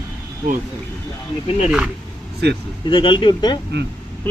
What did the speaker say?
ஓ, சரி சரி. இங்கே பின்னாடி இருக்கு. சரி சரி. இதை கழட்டி விட்டு.